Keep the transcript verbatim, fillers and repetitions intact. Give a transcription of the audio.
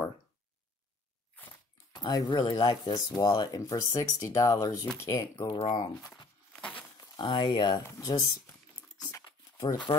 I really like this wallet, and for sixty dollars, you can't go wrong. I uh, just, for the first